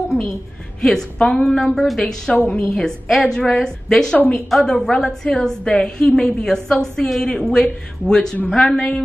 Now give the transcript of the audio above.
Me his phone number, they showed me his address, they showed me other relatives that he may be associated with, which my name